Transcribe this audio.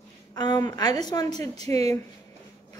I just wanted to